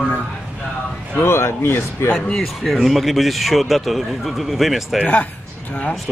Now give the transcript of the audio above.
Ну, одни из первых. Одни из первых. Они могли бы здесь еще дату, время ставить. Да.